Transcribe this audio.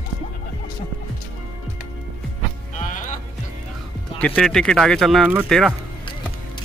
कितने टिकट आगे चलना है हम लोग? 13।